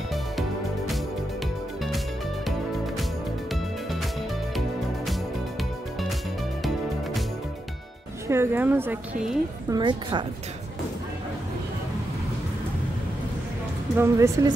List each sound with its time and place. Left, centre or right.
0.1 s music: centre
5.6 s music: centre
8.3 s a woman's voice: centre
9.7 s a woman's voice: centre
13.9 s a woman's voice: centre